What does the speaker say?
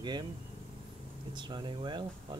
Game, it's running well.